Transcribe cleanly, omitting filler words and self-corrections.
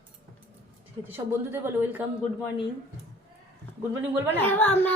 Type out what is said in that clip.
ঠিক আছে, সব বন্ধুদের বলো welcome, good morning. Good morning বলবো না?